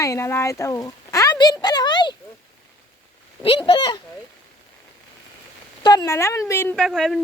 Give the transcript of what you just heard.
นะลายโตอ้าบินไปเลยเฮ้ย บินไปเลย ต้นนั่นแหล้วมันบินไปข่อยมัน